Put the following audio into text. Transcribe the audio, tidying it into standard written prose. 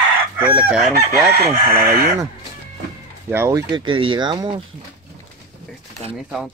Entonces le quedaron 4 a la gallina. Ya hoy que llegamos, también estaban.